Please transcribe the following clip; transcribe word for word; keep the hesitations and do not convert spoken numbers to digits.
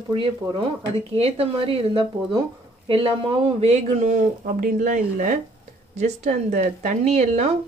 புழிய போகிறோம். அதுக்கு ஏற்ற மாதிரி இருந்தால் போதும். எல்லா மாவும் வேகணும் அப்படின்லாம் இல்லை. ஜஸ்ட் அந்த தண்ணியெல்லாம்.